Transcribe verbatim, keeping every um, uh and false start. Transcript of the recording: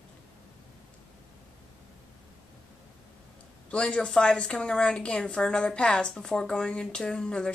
Blue Angel five is coming around again for another pass before going into another.